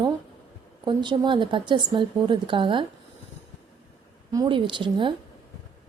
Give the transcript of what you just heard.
கொஞ்சமாக அந்த பச்சை ஸ்மெல் போகிறதுக்காக மூடி வச்சுருங்க.